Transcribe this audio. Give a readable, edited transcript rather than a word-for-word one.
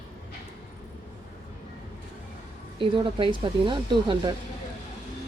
இதோட ப்ரைஸ் பார்த்தீங்கன்னா 200.